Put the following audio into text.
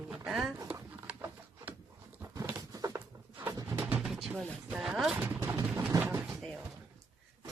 이렇게 집어넣었어요. 들어가세요.